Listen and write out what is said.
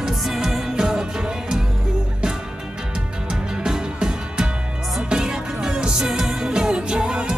You're okay. So beat up the blues and you're okay.